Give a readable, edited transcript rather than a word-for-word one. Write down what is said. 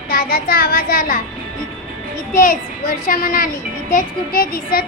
दादाचा आवाज आला, "इथेच." वर्षा म्हणाली, "इथेच कुठे? दिसत.